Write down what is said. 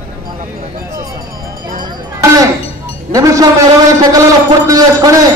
నిమిషం 20 సెకండ్లలో పూర్తి చేసుకుని.